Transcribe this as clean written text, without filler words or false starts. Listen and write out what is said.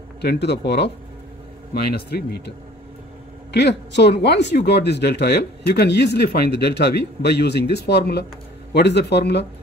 10 to the power of minus 3 meter. Clear? So once you got this delta L, you can easily find the delta V by using this formula. What is that formula?